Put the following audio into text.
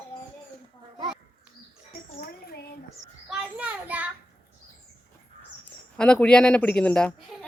എന്നാ കുഴിയാൻ തന്നെ പിടിക്കുന്നുണ്ടാ?